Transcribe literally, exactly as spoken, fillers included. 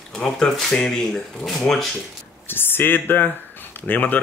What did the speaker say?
Olha o tanto que tem ali ainda. Um monte de seda. Nenhuma dourada.